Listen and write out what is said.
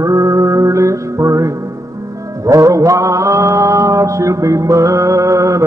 Early spring. For a while she'll be mine.